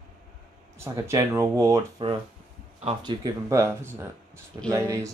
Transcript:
It's like a general ward for after you've given birth, isn't it? Just with ladies.